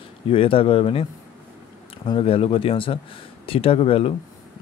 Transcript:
यो यता गयो भने हाम्रो भ्यालु कति आउँछ? थिटाको भ्यालु।